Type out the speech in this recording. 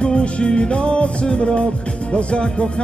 Kusi nocy mrok do zakochania.